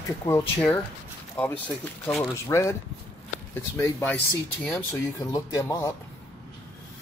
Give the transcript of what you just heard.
Electric wheelchair. Obviously the color is red. It's made by CTM, so you can look them up.